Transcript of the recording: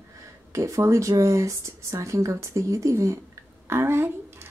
Get fully dressed so I can go to the youth event. Alrighty.